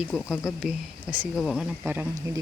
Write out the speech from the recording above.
Kagabi kasi gawa nga ng parang hindi.